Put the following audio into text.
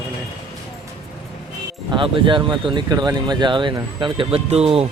આ બજારમાં તો નીકળવાની મજા આવે ને, કારણ કે બધું.